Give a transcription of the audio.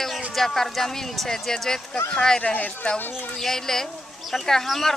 ओ जकर जमीन छै जे जोति कऽ खाइ रहै तऽ ओ अयलै, कहलकै हमर।